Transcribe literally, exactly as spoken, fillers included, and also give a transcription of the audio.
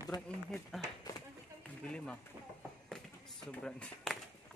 Sobrang init ah. Ang dilim ah. Sobrang.